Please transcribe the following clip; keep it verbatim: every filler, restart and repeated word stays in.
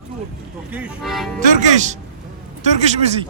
Turkish. Turkish müzik.